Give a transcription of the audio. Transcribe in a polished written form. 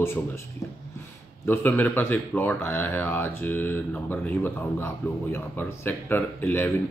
200 गज की। दोस्तों मेरे पास एक प्लॉट आया है आज, नंबर नहीं बताऊंगा आप लोगों को। यहाँ पर सेक्टर 11।